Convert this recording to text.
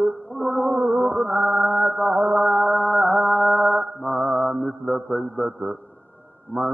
قلوبنا تهواها. ما مثل طيبة. ما.